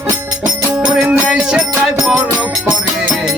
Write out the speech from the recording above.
ওরে নেয় সে তাই পরখ করে।